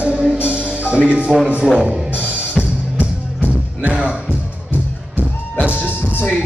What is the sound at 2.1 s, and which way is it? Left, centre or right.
Music, right.